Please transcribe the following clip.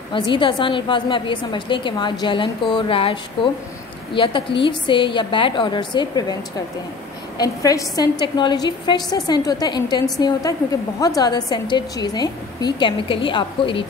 मज़ीद आसान अल्फाज में आप ये समझ लें कि वहाँ जलन को, रैश को या तकलीफ़ से या बैड ओडर से प्रिवेंट करते हैं। And fresh scent technology, fresh सा सेंट होता है, इंटेंस नहीं होता, क्योंकि बहुत ज़्यादा सेंटेड चीज़ें भी केमिकली आपको इरिटेट।